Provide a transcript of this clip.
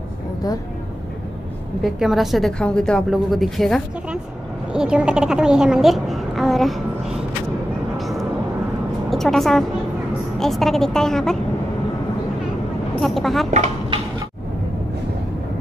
उधर back camera से दिखाऊंगी तो आप लोगों को दिखेगा। देखिए फ्रेंड्स, ये जूम करके दिखाती हूँ, ये है मंदिर और ये छोटा सा इस तरह का दिखता है यहाँ पर घर के बाहर।